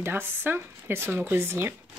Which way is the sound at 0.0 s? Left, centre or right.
Right.